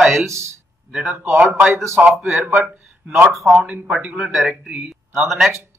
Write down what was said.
Files that are called by the software but not found in particular directory. Now the next